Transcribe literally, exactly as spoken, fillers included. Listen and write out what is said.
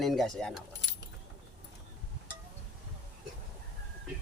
Guys, ayan o.